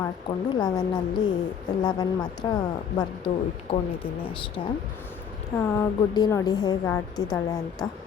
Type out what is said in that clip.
ಮಾಡಿಕೊಂಡು 11ರಲ್ಲಿ 11 ಮಾತ್ರ ಬರೆದು ಇಟ್ಕೊಂಡಿದ್ದೀನಿ ಅಷ್ಟೇ. ಗುಡ್ಡಿ ನೋಡಿ ಹೇಗೆ ಆಡ್ತಿದ್ದಾಳೆ ಅಂತ.